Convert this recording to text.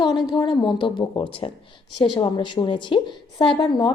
অনেক ধরনের মন্তব্য করছেন, সেসব আমরা শুনেছি। Cyber not.